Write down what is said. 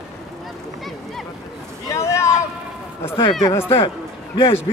Оставь, Дэн, оставь. Мяч.